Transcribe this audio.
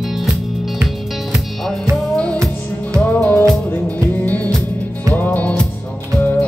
I heard you calling me from somewhere.